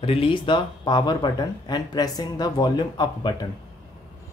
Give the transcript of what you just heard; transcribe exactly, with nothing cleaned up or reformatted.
Release the power button and pressing the volume up button.